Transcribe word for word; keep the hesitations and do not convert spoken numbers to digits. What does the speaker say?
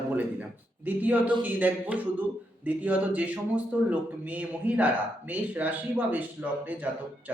বলে দিলাম। দ্বিতীয়ত কি দেখবো শুধু, দ্বিতীয়ত যে সমস্ত লোক মেয়ে মহিলারা মেষ রাশি বা মেষ লগ্নে জাতক।